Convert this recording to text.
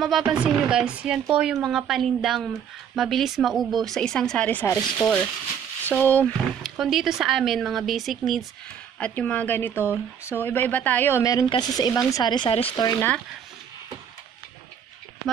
Mapapansin nyo guys, yan po yung mga panindang mabilis maubos sa isang sari-sari store. So, kung dito sa amin, mga basic needs at yung mga ganito. So, iba-iba tayo. Meron kasi sa ibang sari-sari store na